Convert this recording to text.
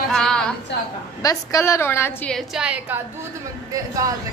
हाँ, बस कलर होना चाहिए चाय का, दूध में डाल।